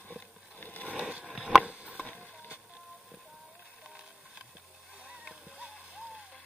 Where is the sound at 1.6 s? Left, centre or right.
Right.